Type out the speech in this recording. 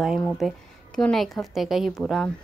मुँह पे, क्यों ना एक हफ्ते का ही पूरा।